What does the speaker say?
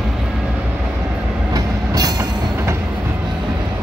(no speech)